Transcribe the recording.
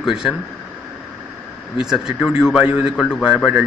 Equation, we substitute u by u is equal to y by delta.